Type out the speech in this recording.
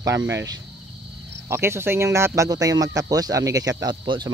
Farmers. Okay, so sa inyong lahat, bago tayo magtapos, mega shout out po sa